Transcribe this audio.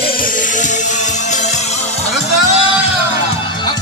잘한다!